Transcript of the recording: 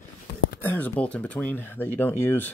There's a bolt in between that you don't use.